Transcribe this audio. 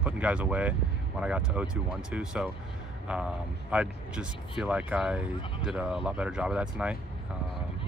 Putting guys away when I got to 0-2, 1-2. So I just feel like I did a lot better job of that tonight.